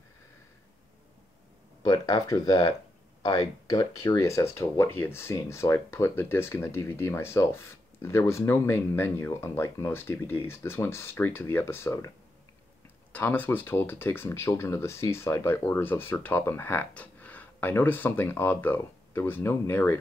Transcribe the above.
But after that, I got curious as to what he had seen, so I put the disc in the DVD myself. There was no main menu, unlike most DVDs. This went straight to the episode. Thomas was told to take some children to the seaside by orders of Sir Topham Hatt. I noticed something odd, though. There was no narrator.